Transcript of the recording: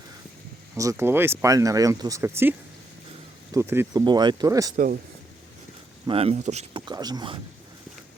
Житловий спальний район Трускавці. Тут рідко бувають туристи, але ми вам його трошки покажемо.